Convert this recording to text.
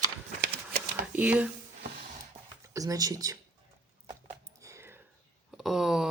І, значить,